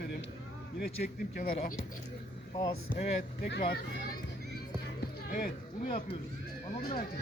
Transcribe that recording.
Yine çektim kenara. Pas. Evet, tekrar. Evet, bunu yapıyoruz. Anladı mı herkes?